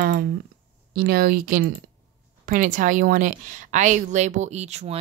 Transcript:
You know, you can print it how you want it. I label each one.